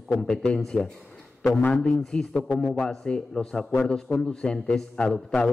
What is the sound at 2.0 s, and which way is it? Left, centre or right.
A man's voice, centre.